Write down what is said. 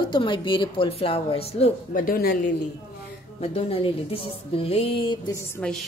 To my beautiful flowers. Look, Madonna Lily. Madonna Lily. This is Believe. This is my